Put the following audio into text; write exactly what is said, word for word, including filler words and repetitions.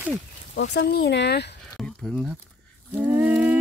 ออกซ้ำนี่นะ เห็ดผึ้งครับ